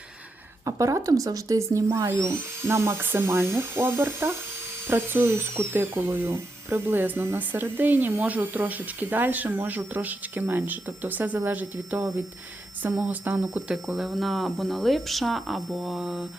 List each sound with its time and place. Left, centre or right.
0.6 s speech: right
13.1 s speech: centre
13.8 s speech: centre